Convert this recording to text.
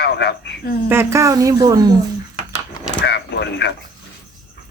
ครับ 89นี้บน ครับบนครับ